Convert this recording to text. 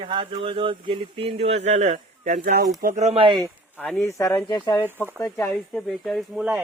हा जवळजवळ गेली 3 दिवस झालं त्यांचा हा उपक्रम आहे आणि सरांच्या शाळेत फक्त 40 ते 42 मुलं आहेत.